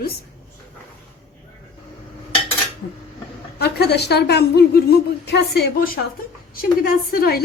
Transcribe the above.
Arkadaşlar, ben bulgurumu bu kaseye boşalttım. Şimdi ben sırayla